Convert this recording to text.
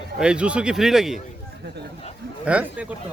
এই জুসু কি ফ্রি নাকি? হ্যাঁ।